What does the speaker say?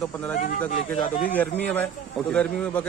हूँ, 15 केजी तक लेके जाता हूँ, क्योंकि गर्मी है भाई, तो गर्मी में बकरे।